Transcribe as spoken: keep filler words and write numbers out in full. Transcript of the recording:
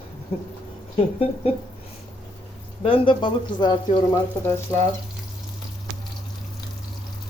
Ben de balık kızartıyorum arkadaşlar.